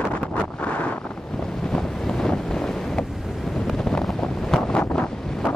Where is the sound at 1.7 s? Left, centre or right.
Centre.